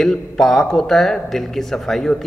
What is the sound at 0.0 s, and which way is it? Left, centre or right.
A man's voice, centre.